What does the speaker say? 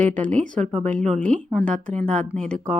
ಪ್ಲೇಟಲ್ಲಿ ಸ್ವಲ್ಪ ಬೆಳ್ಳುಳ್ಳಿ, ಒಂದು 10ರಿಂದ 15.